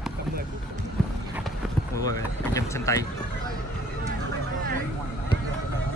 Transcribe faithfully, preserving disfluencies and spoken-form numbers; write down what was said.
Ôi, anh em chân tay.